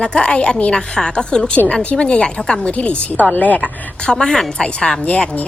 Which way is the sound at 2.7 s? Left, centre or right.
Left.